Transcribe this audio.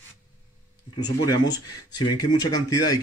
Incluso podríamos, si ven que hay mucha cantidad y